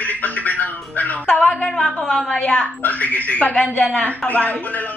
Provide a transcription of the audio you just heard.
Pa si Ben ng ano. Tawagan mo ako mamaya. Ah, sige, sige. Pag andyan na. Bye. Ko na lang.